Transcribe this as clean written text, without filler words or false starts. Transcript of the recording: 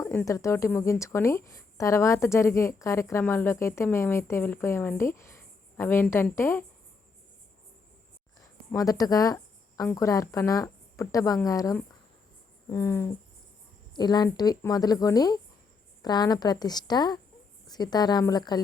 ఇంతటితోటి ముగించుకొని తర్వాత జరిగే కార్యక్రమాల్లోకి అయితే మేమైతే వెళ్ళిపోయామండి. అవేంటంటే మొదటగా అంకురార్పణ, పుట్ట బంగారం ఇలాంటివి మొదలుకొని ప్రాణప్రతిష్ఠ, సీతారాముల.